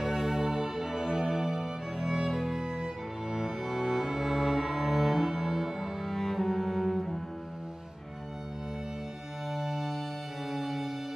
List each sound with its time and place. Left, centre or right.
0.0 s music: centre
2.6 s music: right
3.3 s cello: centre
6.0 s cello: centre
9.5 s music: centre